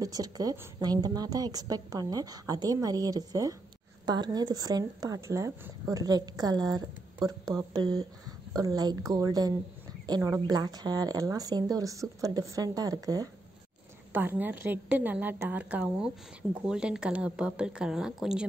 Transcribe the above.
பிடிச்சிருக்கு. நான் இந்த மாதிரி தான் எக்ஸ்பெக்ட் பண்ணேன், அதே மாதிரியே இருக்குது. பாருங்கள், இது ஃப்ரண்ட் பார்ட்டில் ஒரு ரெட் கலர், ஒரு பர்பிள், ஒரு லைட் கோல்டன், என்னோடய பிளாக் ஹேர் எல்லாம் சேர்ந்து ஒரு சூப்பர் டிஃப்ரெண்ட்டாக இருக்குது. பாருங்கள், ரெட்டு நல்லா டார்க்காகவும் golden colour, purple கலர்லாம் கொஞ்சம்.